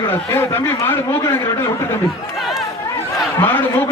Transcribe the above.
ஏய் தம்பி, மாடு மூக்கு விட்டு தம்பி, மாடு மூக்கு.